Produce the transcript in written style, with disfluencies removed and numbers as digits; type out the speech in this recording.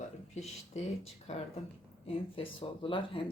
Pişti, çıkardım. Enfes oldular. Hem